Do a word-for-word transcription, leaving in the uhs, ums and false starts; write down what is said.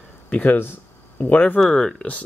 Because whatever